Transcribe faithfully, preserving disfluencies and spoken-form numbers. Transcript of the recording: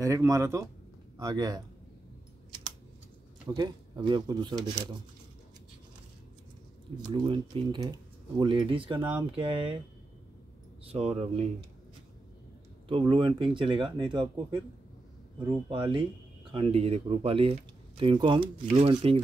Direct मारा तो आगे आया। ओके, अभी आपको दूसरा दिखाता हूँ। Blue and pink है, वो लेडीज़ का नाम क्या है, सौरभ नहीं, तो blue and pink चलेगा, नहीं तो आपको फिर रूपाली खांडी, ये देखो रूपाली है, तो इनको हम blue and pink.